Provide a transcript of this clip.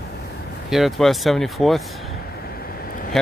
Here at West 74th.